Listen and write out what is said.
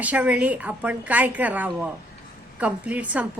अशा वेळी आपण काय करावं? कंप्लीट संप.